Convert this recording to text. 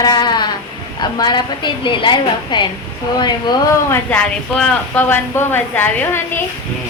મારા પતિ એટલે લાવ્યા ફેન, બહુ મજા આવી, પવન બહુ મજા આવ્યો હની.